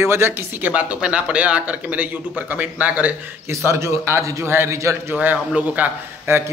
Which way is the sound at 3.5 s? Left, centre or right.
Right.